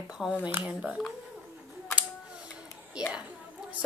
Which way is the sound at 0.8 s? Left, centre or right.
Centre.